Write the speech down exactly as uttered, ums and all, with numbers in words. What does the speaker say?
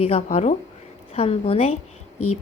여기가 바로 삼분의 이.